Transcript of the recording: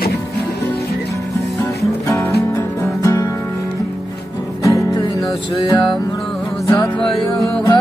Этой ночью я умру за твою.